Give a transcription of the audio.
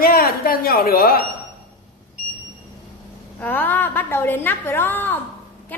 Nha, chúng ta nhỏ nữa. Đó, bắt đầu đến nắp rồi đó. Cái